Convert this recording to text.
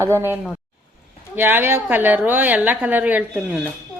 ಅದನ್ನೇನು ನೋಡಿ, ಯಾವ್ಯಾವ ಕಲರು, ಎಲ್ಲ ಕಲರು ಹೇಳ್ತಾನೆ ಇವನು.